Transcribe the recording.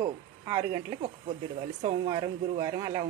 6 గంటలకు ఒక పొద్దుడవాలి. సోమవారం గురువారం అలా.